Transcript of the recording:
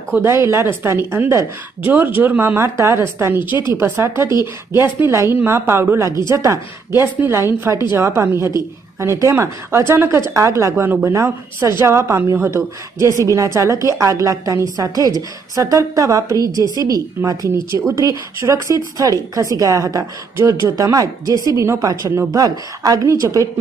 ખોદાયેલા રસ્તાની અંદર જોર જોરમાં મારતા રસ્તા નીચેથી પસાર થતી ગેસની લાઇનમાં પાવડો લાગી જતા ગેસની લાઇન ફાટી જવા પામી હતી અને તેમાં અચાનક જ આગ લાગવાનો બનાવ સર્જાવા પામ્યો હતો. જેસીબીના ચાલકે આગ લાગતાની સાથે જ સતર્કતા વાપરી જેસીબીમાંથી નીચે ઉતરી સુરક્ષિત સ્થળે ખસી ગયા હતા. જોત જોતામાં જ જેસીબીનો પાછળનો ભાગ આગની ચપેટમાં.